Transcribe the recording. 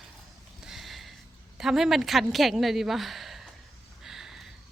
ทำให้มันขันแข็งหน่อยดีป่ะ